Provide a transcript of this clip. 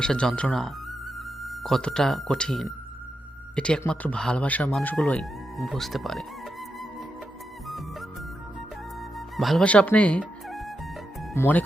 যন্ত্রণা কতটা কঠিন, এটি একমাত্র ভালোবাসার মানুষগুলোই বুঝতে পারে। ভালোবাসা আপনি মনে।